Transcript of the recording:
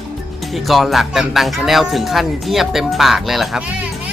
พิธีกรหลักแตมตัง Channel ถึงขั้นเงียบเต็มปากเลยล่ะครับ